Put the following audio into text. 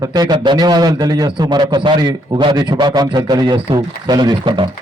ప్రత్యేక ధన్యవాదాలు తెలియజేస్తూ మరొకసారి ఉగాది శుభాకాంక్షలు తెలియజేస్తూ సెలవు తీసుకుంటాం.